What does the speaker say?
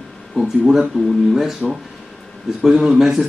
Configura tu universo. Después de unos meses.